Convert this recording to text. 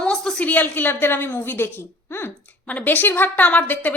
সমস্ত সিরিয়াল কিলারদের আমি মুভি দেখি। মানে বেশিরভাগটা আমার দেখতে।